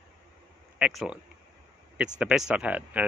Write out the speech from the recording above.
Excellent. It's the best I've had.